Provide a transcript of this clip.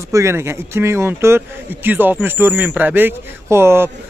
Qo'ygan ekan. 2014, 264 ming пробег. Xo'p.